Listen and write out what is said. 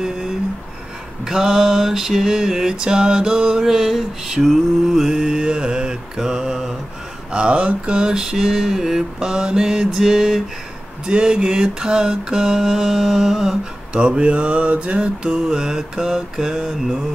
ঘাসের চাদরে শুয়ে একা, আকাশের পানে যে জেগে থাকা, তবে আজ এত একা কেন?